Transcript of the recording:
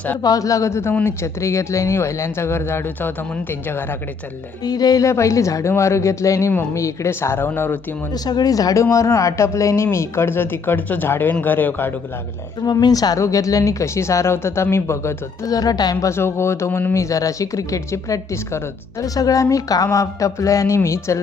तर पाऊस लागत होता म्हणून छत्री घेतली आणि वहिल्यांचा घर झाडूचा होता म्हणून त्यांच्या घराकडे चाललंय. इले पहिले झाडू मारू घेतलंय आणि मम्मी इकडे सारवणार होती म्हणून सगळी झाडू मारून आटपलंय आणि मी इकडचं तिकडचं झाडवेन घर काढूक लागलाय. तर मम्मीने सारू घेतल्यानी कशी सारवतात मी बघत होतो. जरा टाइमपास होतो म्हणून मी जराशी क्रिकेटची प्रॅक्टिस करत होतो. तर सगळं मी काम आटपलंय आणि मी चाललोय.